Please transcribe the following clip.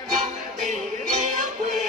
Tình nghĩa quê.